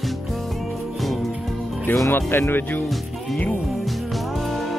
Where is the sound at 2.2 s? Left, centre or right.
Left.